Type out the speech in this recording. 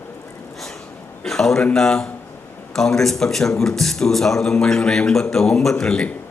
ಅವರನ್ನು ಕಾಂಗ್ರೆಸ್ ಪಕ್ಷ ಗುರುತಿಸಿತು 1989ರಲ್ಲಿ.